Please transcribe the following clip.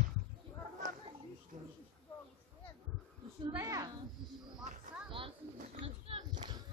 Dışında ya. Baksana. Dışına çıkarmış.